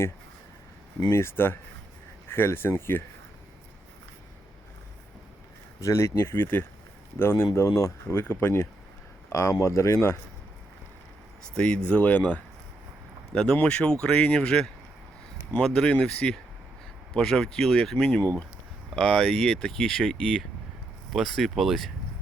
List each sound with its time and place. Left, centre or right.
1.1 s speech: left
5.8 s speech: left
9.3 s speech: left
11.5 s speech: centre